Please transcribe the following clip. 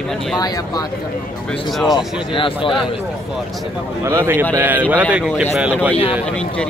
Vai a batterlo. Non si può, è una storia questa. Forza. Guardate che bello, guardate che bello qua dietro.